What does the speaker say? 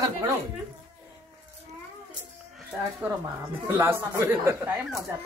पकड़ो। स्टार्ट करो माँ। लास्ट टाइम हो जाता।